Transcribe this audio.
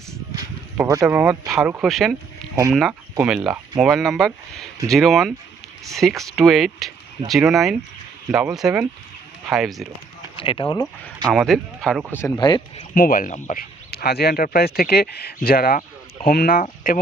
Proprietor Mohammad Faruk Hossain, Homna, Comilla. Mobile number 01628097750। এটা হলো আমাদের ফারুক হোসেন ভাইয়ের মোবাইল নাম্বার। হাজি এন্টারপ্রাইজ থেকে যারা হোমনা এবং